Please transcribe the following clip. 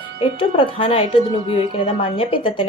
ഏറ്റവും പ്രധാനമായിട്ട് ഇതിനുപയോഗിക്കുന്നത് മഞ്ഞപ്പിത്തത്തിന്.